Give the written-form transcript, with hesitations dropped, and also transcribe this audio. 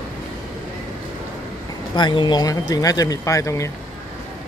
ป้ายงงๆนะครับจริงน่าจะมีป้ายตรงนี้